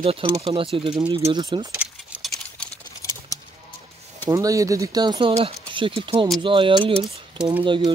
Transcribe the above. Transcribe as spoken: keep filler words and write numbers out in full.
Tırmıkla nasıl yedirdiğimizi görürsünüz. Onu da yedirdikten sonra şu şekil tohumumuzu ayarlıyoruz. Tohumumuzu da